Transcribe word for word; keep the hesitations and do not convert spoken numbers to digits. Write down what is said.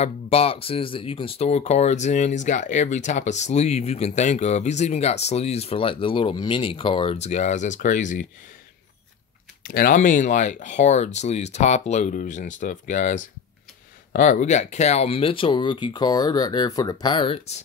Boxes that you can store cards in. He's got every type of sleeve you can think of. He's even got sleeves for like the little mini cards, guys. That's crazy. And I mean like hard sleeves, top loaders and stuff, guys. All right, we got Cal Mitchell rookie card right there for the Pirates.